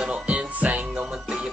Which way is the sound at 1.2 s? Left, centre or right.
Centre.